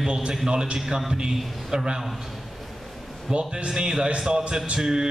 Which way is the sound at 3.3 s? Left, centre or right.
Right.